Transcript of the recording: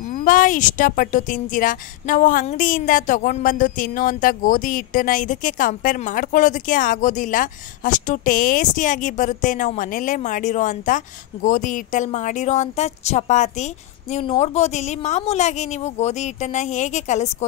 ತುಂಬ ಇಷ್ಟಪಟ್ಟು ತಿಂತೀರಾ. ನಾವು ಅಂಗಡಿಯಿಂದ ತೊಗೊಂಡು ಬಂದು ತಿನ್ನುವಂಥ ಗೋಧಿ ಹಿಟ್ಟನ್ನು ಇದಕ್ಕೆ ಕಂಪೇರ್ ಮಾಡ್ಕೊಳ್ಳೋದಕ್ಕೆ ಆಗೋದಿಲ್ಲ, ಅಷ್ಟು ಟೇಸ್ಟಿಯಾಗಿ ಬರುತ್ತೆ. ನಾವು ಮನೆಯಲ್ಲೇ ಮಾಡಿರೋ ಅಂಥ ಗೋಧಿ ಹಿಟ್ಟಲ್ಲಿ ಮಾಡಿರೋ ಅಂಥ ಚಪಾತಿ ನೀವು ನೋಡ್ಬೋದು. ಇಲ್ಲಿ ಮಾಮೂಲಾಗಿ ನೀವು ಗೋಧಿ ಹಿಟ್ಟನ್ನು ಹೇಗೆ ಕಲಸ್ಕೊ.